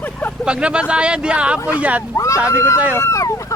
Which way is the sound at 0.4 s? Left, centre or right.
Centre.